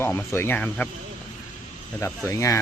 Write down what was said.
ก็ออกมาสวยงามครับ ระดับสวยงาม